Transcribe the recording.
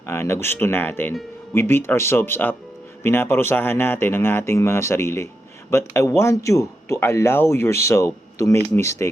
Na gusto natin, we beat ourselves up. Pinaparusahan natin ang ating mga sarili. But I want you to allow yourself to make mistakes.